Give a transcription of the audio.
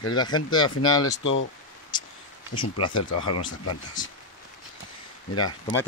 Querida gente, al final esto es un placer trabajar con estas plantas. Mirad, tomate.